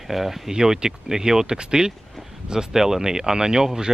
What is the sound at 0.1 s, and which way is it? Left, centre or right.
Speech, centre.